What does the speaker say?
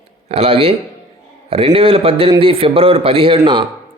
అలాగే 2018 ఫిబ్రవరి 17న.